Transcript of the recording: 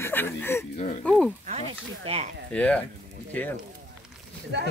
Ready to get these out of here. Ooh. I want to shoot that. Yeah, you can.